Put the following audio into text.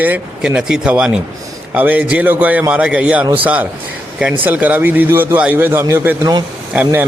કે નથી થવાની. હવે જે લોકોએ મારા કહ્યા અનુસાર કેન્સલ કરાવી દીધું હતું આયુર્વેદ હોમિયોપેથનું, એમને.